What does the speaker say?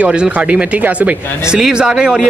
Original खाड़ी में, ठीक है आसिफ भाई। स्लीव्स आ गई और ये।